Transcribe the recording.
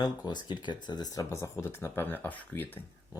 Оскільки це десь треба заходити, напевне, аж в квітень.